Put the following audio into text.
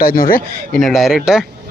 ಆಯ್ತು ನೋಡ್ರಿ. ಇನ್ನು ಡೈರೆಕ್ಟ್.